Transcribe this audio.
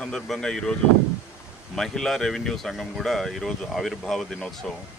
సందర్భంగా ఈరోజు మహిళా రెవెన్యూ సంఘం కూడా ఈరోజు ఆవిర్భావ దినోత్సవం.